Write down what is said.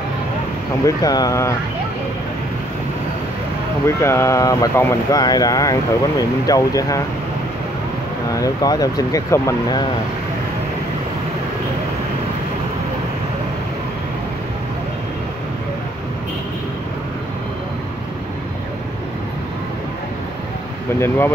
Không biết bà con mình có ai đã ăn thử bánh mì Minh Châu chưa ha? Nếu có cho em xin cái comment ha. Mình nhìn qua.